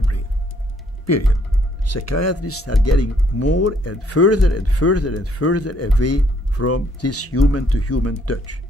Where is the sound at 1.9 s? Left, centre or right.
Left.